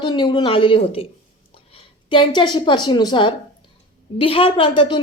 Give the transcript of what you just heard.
निवडून आलेले होते. त्यांच्या शिफारशीनुसार बिहार प्रांतातून.